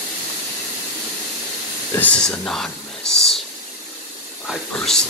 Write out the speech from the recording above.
This is anonymous. I personally.